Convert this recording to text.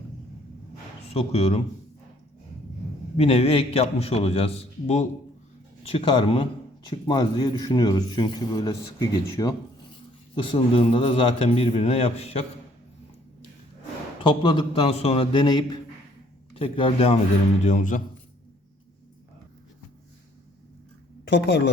Sokuyorum. Bir nevi ek yapmış olacağız. Bu çıkar mı? Çıkmaz diye düşünüyoruz. Çünkü böyle sıkı geçiyor. Isındığında da zaten birbirine yapışacak. Topladıktan sonra deneyip tekrar devam edelim videomuza. Toparladık.